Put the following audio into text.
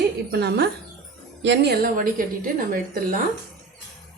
இப்போ நம்ம எண்ணெய் எல்லாம் வடிகட்டிட்டு நம்ம எடுத்துடலாம்.